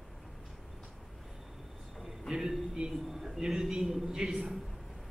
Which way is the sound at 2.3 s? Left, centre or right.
Centre.